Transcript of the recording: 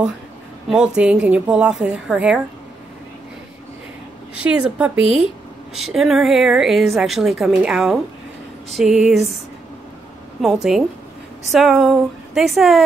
Molting. Can you pull off her hair? She is a puppy, and her hair is actually coming out. She's molting. So they said